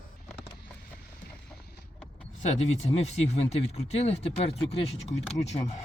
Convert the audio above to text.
Все, дивіться, ми всі гвинти відкрутили. Тепер цю кришечку відкручуємо.